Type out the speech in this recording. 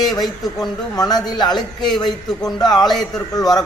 வைத்துக்கொண்டு, மனதில் அழுக்கை வைத்து கொண்டு ஆலயத்திற்குள் வர.